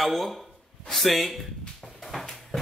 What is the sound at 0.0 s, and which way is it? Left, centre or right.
Speech, centre.